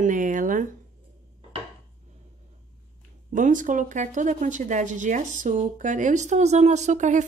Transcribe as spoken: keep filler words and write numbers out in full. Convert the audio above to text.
Canela. Vamos colocar toda a quantidade de açúcar. Eu estou usando açúcar.